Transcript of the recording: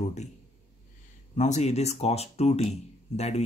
Now see this cos 2t that we